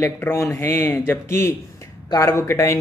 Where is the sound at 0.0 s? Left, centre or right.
Left.